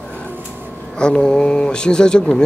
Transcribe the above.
震災直後。